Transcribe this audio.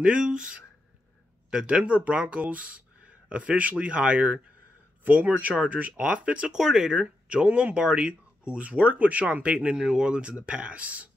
News, the Denver Broncos officially hire former Chargers offensive coordinator Joe Lombardi, who's worked with Sean Payton in New Orleans in the past.